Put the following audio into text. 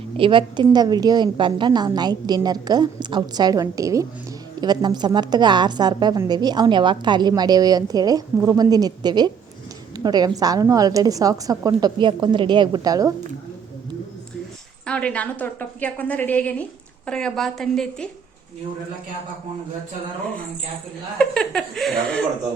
ಇವತ್ತಿಂದ ವಿಡಿಯೋ ಏನಪ್ಪ ಅಂದ್ರೆ, ನಾವು ನೈಟ್ ಡಿನ್ನರ್ಗೆ ಔಟ್ಸೈಡ್ ಹೊಂಟೀವಿ. ಇವತ್ತು ನಮ್ಮ ಸಮರ್ಥಗೆ 6,000 ರೂಪಾಯಿ ಬಂದೇವಿ. ಅವ್ನು ಯಾವಾಗ ಖಾಲಿ ಮಾಡೇವಿ ಅಂಥೇಳಿ ಮೂರು ಮಂದಿ ನಿಂತೀವಿ. ನೋಡಿರಿ, ನಮ್ಮ ಸಾನು ಆಲ್ರೆಡಿ ಸಾಕ್ಸ್ ಹಾಕ್ಕೊಂಡು, ಟೊಪ್ಪಿಗೆ ಹಾಕ್ಕೊಂಡು ರೆಡಿ ಆಗಿಬಿಟ್ಟಾಳು. ನೋಡ್ರಿ, ನಾನು ಟೊಪ್ಪಿಗೆ ಹಾಕೊಂಡು ರೆಡಿ ಆಗೇನಿ. ಹೊರಗೆ ಭಾಳ ಥಂಡಿ ಐತಿ. ಇವರೆಲ್ಲ ಕ್ಯಾಪ್ ಹಾಕೊಂಡು ಗಚ್ಚದಾರು, ನನ್ ಕ್ಯಾಪ್ ಇಲ್ಲ.